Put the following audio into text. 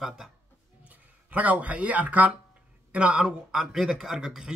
Qaadaa ragaa waxay ii arkaan inaan anigu aan ciidanka argagixiyo.